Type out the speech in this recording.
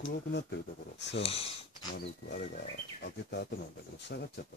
黒くなってるところ。そう。丸く、あれが開けた後なんだけど、塞がっちゃった。